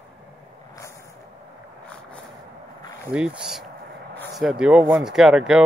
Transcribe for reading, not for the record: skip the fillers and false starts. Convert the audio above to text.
Leaves. Said the old one's got to go.